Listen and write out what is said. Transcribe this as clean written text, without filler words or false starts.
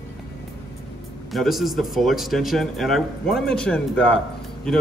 Now this is the full extension, and I want to mention that, you know,